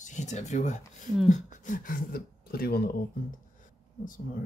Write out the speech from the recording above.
Seeds everywhere. The bloody one that opened. That's one.